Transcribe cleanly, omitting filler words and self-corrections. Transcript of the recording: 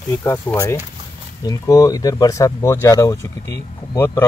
विकास हुआ है। इनको इधर बरसात बहुत ज़्यादा हो चुकी थी, बहुत।